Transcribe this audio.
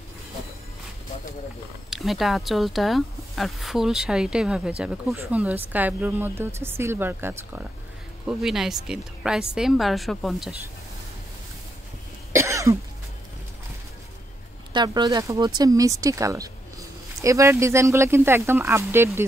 এটা আঁচলটা আর ফুল শাড়িটা এভাবে যাবে, খুব সুন্দর। স্কাই ব্লুর মধ্যে হচ্ছে সিলভার কাজ করা, খুবই নাইস কিন্তু। Price same 1250। তারপরে দেখাবো হচ্ছে মিষ্টি কালার। এবার ডিজাইনগুলো কিন্তু একদম আপডেট।